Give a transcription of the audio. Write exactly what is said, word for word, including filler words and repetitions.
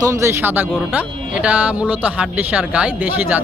প্রথম যে সাদা গরুটা, এটা মূলত হাড্ডিসার গাই, দেশি জাত।